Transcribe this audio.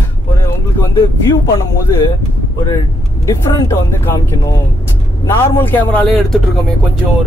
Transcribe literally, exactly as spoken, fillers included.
ஒரு உங்களுக்கு வந்து வியூ பண்ணும்போது ஒரு டிஃப்ரெண்ட் வந்து காமிக்கணும். நார்மல் கேமராலே எடுத்துட்டு இருக்கோமே, கொஞ்சம் ஒரு.